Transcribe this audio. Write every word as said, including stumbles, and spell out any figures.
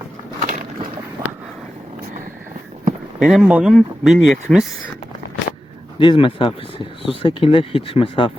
Benim boyum bir yetmiş, diz mesafesi. Şu şekilde hiç mesafe.